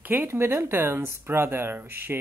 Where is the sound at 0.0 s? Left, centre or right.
Right.